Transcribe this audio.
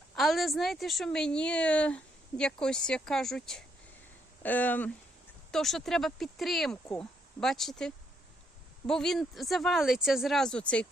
Але знаєте, що мені якось, як кажуть, то, що треба підтримку, бачите? Бо він завалиться зразу цей.